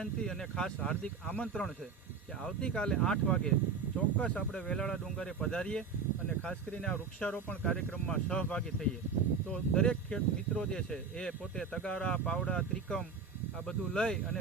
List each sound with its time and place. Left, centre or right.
0.0 s speech: centre